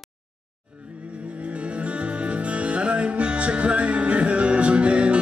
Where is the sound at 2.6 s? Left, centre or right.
Right.